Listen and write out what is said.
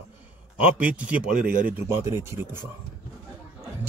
On paye ticket pour aller regarder Drogba en train de tirer coup franc.